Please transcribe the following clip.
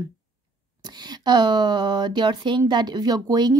They are saying that we are going.